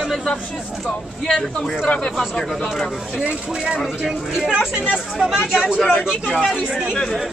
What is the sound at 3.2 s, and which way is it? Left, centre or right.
Speech, right.